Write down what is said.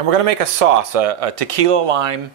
And we're going to make a sauce, a tequila lime.